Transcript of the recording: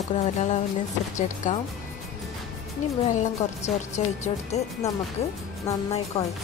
ഒരളവിനനുസരിച്ചെടുക്കാം. ഇനി വെള്ളം കുറച്ച് കുറച്ച് ഒഴിച്ചു കൊടുത്ത് നമുക്ക് നന്നായി കുഴച്ച്.